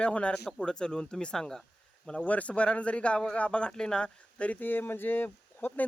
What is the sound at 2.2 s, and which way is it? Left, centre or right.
Speech, left.